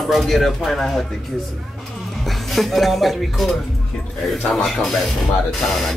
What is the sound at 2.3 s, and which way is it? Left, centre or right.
Speech, centre.